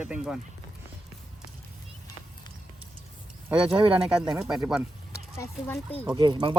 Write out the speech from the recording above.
แต่งก่อน เราจะใช้เวลาในการแต่งไม่80 วัน 80 วันปี โอเคบาง